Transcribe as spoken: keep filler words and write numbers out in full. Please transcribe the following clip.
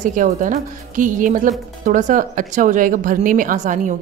से क्या होता है ना कि ये मतलब थोड़ा सा अच्छा हो जाएगा, भरने में आसानी होगी।